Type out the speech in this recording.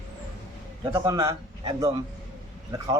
যতক্ষণ না একদম খাওয়ার।